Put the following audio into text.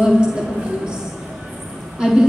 The abuse. I believe.